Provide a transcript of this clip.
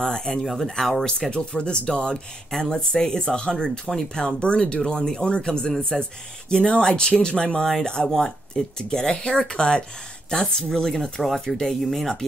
And you have an hour scheduled for this dog, and let's say it's a 120-pound Bernedoodle, and the owner comes in and says, you know, I changed my mind. I want it to get a haircut. That's really going to throw off your day. You may not be